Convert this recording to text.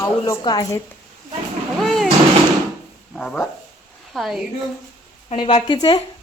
माऊ लोक आहेत. होय. हाय. आणि बाकीचे?